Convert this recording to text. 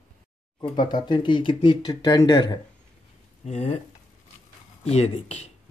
को बताते हैं कि ये कितनी टेंडर है। ये देखिए।